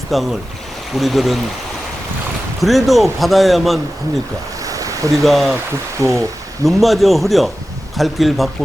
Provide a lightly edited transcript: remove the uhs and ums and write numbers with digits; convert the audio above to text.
수당을 우리들은 그래도 받아야만 합니까? 허리가 굽고 눈마저 흐려 갈 길 바쁜.